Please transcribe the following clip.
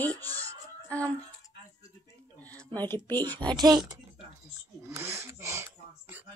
Beach. My beach I take.